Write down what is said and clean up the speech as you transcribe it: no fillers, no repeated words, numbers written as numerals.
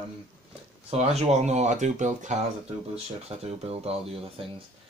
So as you all know, I do build cars, I do build ships, I do build all the other things.